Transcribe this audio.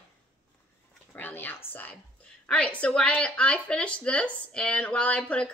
Around the outside. All right, so while I finish this and while I put a